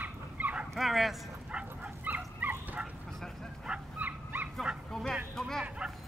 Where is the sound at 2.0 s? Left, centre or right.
Right.